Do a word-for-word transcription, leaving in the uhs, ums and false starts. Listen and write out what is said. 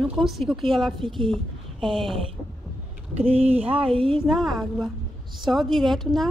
Não consigo que ela fique, é, crie raiz na água, só direto na